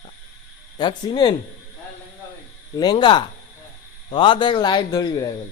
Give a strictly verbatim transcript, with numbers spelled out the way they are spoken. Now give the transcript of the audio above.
এক চিনেন? লেঙ্গা। ও দেখ, লাইট ধরি বেড়ায়।